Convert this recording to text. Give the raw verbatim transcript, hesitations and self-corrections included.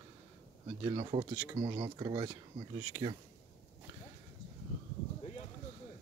Отдельно форточка можно открывать на крючке.